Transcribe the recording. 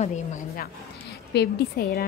அதே மாதிரி தான். இப்போ எப்படி செய்யலாம்?